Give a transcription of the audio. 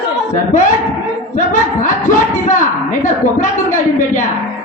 सरपंच, सरपंच, हात सोड तिचा, नाहीतर कोपऱ्यातून गाडी बेट्या.